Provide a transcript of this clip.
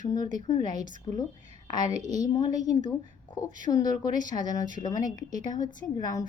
সুন্দর দেখুন রাইডসগুলো। আর এই মলে কিন্তু খুব সুন্দর করে সাজানো ছিল, মানে এটা হচ্ছে গ্রাউন্ড।